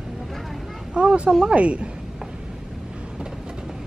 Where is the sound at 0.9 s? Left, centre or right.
Right.